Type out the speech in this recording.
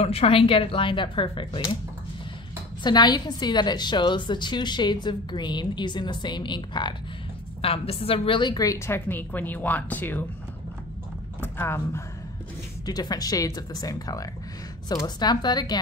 Don't try and get it lined up perfectly. So now you can see that it shows the two shades of green using the same ink pad. This is a really great technique when you want to do different shades of the same color. So we'll stamp that again.